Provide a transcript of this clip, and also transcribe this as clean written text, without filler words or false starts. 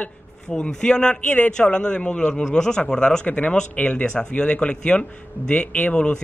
Funcionan. Y de hecho, hablando de módulos musgosos, acordaros que tenemos el desafío de colección de evolución.